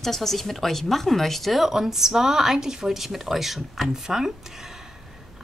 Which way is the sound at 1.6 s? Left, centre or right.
Centre.